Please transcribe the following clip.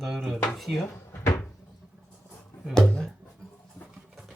Ağır ağır bitiyor. Şöyle.